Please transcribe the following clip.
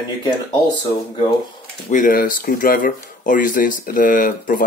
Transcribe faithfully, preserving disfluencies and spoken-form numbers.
And you can also go with a screwdriver or use the, the provided.